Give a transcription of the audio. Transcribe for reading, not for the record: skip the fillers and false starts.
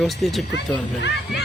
কাগজ নিয়ে চেক করতে পারবেন।